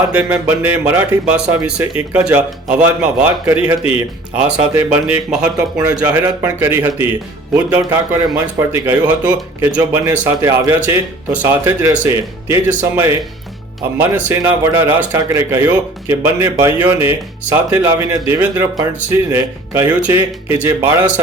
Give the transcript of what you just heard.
દરમિયાન બંને મરાઠી ભાષા વિશે એક જ અવાજમાં વાત કરી હતી. આ સાથે બંને એક મહત્વપૂર્ણ જાહેરાત પણ કરી હતી. ઉદ્ધવ ઠાકરે મંચ પરથી કહ્યું હતું કે જો બંને સાથે આવ્યા છે તો સાથે જ રહેશે. તે જ સમયે મનસેના વડા રાજ ઠાકરે કહ્યું કે બંને ભાઈઓને સાથે લાવીને દેવેન્દ્ર ફડણવીસે કહ્યું છે કે જે બાળા.